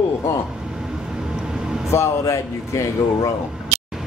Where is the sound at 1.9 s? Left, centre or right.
Left.